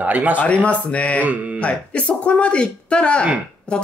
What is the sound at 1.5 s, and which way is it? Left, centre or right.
Speech, left.